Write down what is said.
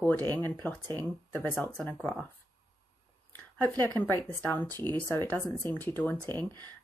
Recording and plotting the results on a graph. Hopefully I can break this down to you so it doesn't seem too daunting.